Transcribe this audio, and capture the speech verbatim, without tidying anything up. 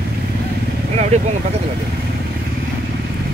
அப்படியே போங்க பக்கத்தில் அப்படியே.